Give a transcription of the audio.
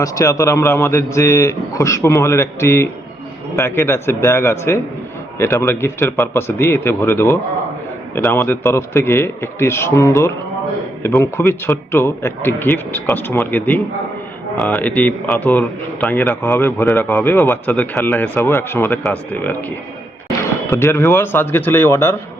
5টি আতর আমরা আমাদের যে খুশবু মহলের একটি প্যাকেট আছে, ব্যাগ আছে, এটা আমরা গিফটের পারপাসে দিই, এতে ভরে দেবো। এটা আমাদের তরফ থেকে একটি সুন্দর এবং খুবই ছোট্ট একটি গিফট কাস্টমারকে দিই। এটি আতর টাঙিয়ে রাখা হবে, ভরে রাখা হবে বা বাচ্চাদের খেলনা হিসাবেও একসময় কাজ দেবে আর কি। তো ডিয়ার ভিউয়ার্স, আজকে ছিল এই অর্ডার।